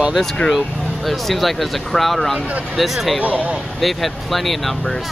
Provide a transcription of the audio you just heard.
Well, this group, it seems like there's a crowd around this table. They've had plenty of numbers.